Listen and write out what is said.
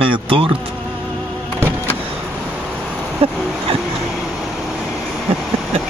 Торт.